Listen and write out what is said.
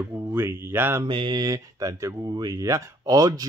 Auguri a me, tanti auguri a... Oggi.